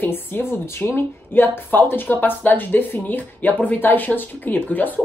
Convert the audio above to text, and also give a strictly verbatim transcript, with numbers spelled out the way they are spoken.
Defensivo do time e a falta de capacidade de definir e aproveitar as chances que cria. Porque o Chelsea